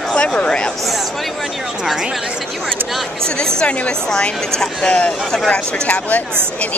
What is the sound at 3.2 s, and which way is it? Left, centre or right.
Speech, centre.